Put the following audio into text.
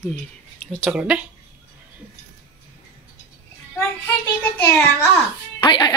Lo chak rawh le. Ai ai.